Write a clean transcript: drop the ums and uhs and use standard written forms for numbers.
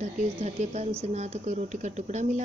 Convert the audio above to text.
ढकी उस धरती पर उसे ना तो कोई रोटी का टुकड़ा मिला।